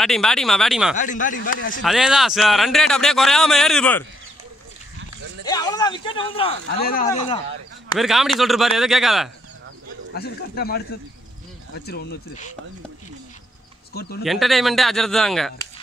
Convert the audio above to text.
Batting பேட்டிங்மா பேட்டிங்மா. Batting batting batting. அதேதான், run rate அப்படியே குறையாம ஏறுது பார். அவ்வளவுதான், விக்கெட் வந்துரும். அதேதான் அதேதான். இவர் காமெடி சொல்லிட்டு பாரு, எதுவும் கேட்காத. அசல் கரெக்டா மாடிச்சு வச்சிரு, ஒன்னு வச்சிரு. ஸ்கோர் 90. என்டர்டைன்மெண்ட்டே அஜரத் தான் அங்க.